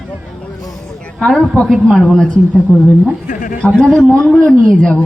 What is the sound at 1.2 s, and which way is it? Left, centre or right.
Music, centre.